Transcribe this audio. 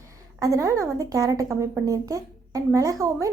அதனால் நான் வந்து கேரட்டை கம்மி பண்ணியிருக்கேன். அண்ட் மிளகாவுமே.